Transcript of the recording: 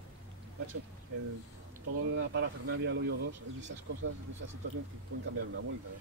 Nacho, toda la parafernalia del hoyo 2 es de esas cosas, de esas situaciones que pueden cambiar una vuelta.